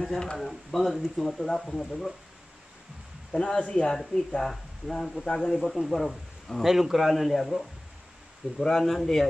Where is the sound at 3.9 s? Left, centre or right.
Centre.